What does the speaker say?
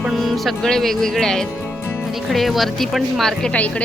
पण सगळे वेगवेगळे आहेत. आणि इकडे वरती पण मार्केट आहे इकडे.